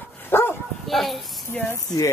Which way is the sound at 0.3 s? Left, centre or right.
Left.